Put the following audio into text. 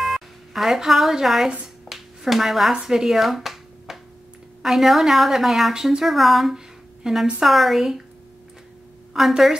I apologize for my last video. I know now that my actions were wrong, and I'm sorry. On Thursday,